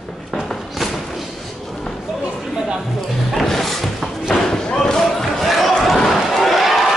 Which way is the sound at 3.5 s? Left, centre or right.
Centre.